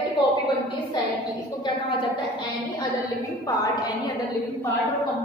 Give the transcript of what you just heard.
Copy बनती है cell की, इसको क्या कहा जाता है? Any other living part, any other living part और।